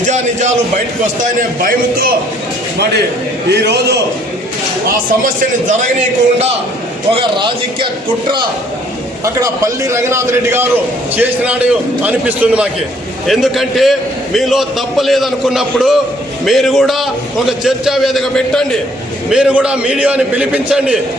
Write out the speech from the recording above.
నిజాలు బయటకు వస్తాయనే భయంతో మరి ఈరోజు ఆ సమస్యని జరగనీయకుండా ఒక రాజకీయ కుట్ర అక్కడ పల్లి రంగనాథ్ రెడ్డి గారు చేసినాడు అనిపిస్తుంది మాకు. ఎందుకంటే మీలో తప్పలేదనుకున్నప్పుడు మీరు కూడా ఒక చర్చా వేదిక పెట్టండి, మీరు కూడా మీడియాని పిలిపించండి.